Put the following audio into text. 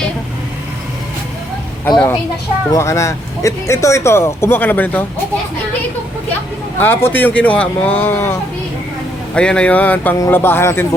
Ano? Okay na siya. Kumuha ka na. Ito. Kumuha ka na ba nito? Oo, hindi, itong puti ang kinuha. Ah, puti yung kinuha mo. Ayan na yun. Panglabahan natin.